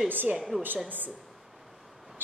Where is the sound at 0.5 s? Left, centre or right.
Centre.